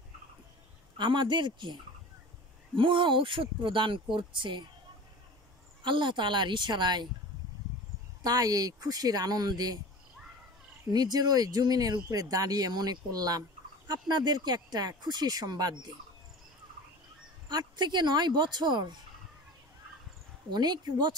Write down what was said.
আমাদেরকে মহা ঔষধ প্রদান করছে আল্লাহ তাআলার ইশারায়। তাই এই খুশির আনন্দে নিজেরই জমিনের উপরে দাঁড়িয়ে মনে করলাম আপনাদেরকে একটা খুশির সংবাদ দিই। 8 থেকে 9 বছর, অনেক বছর।